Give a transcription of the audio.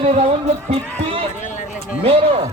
రౌండ్లు తిప్పి మీరు.